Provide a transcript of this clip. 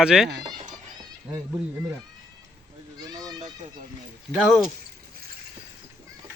কাজে। এই বুড়ি এমরা। যাও।